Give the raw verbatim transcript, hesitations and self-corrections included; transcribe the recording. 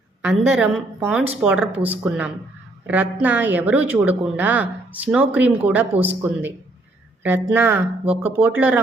అందరం Pond's powder పూసుకున్నాం. రత్న ఎవరూ చూడకుండా స్నో క్రీమ్ కూడా పూసుకుంది. రత్నా, ఒక్క పూటలో.